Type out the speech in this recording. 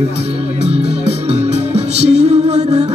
是我的。